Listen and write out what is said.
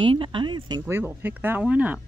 I think we will pick that one up.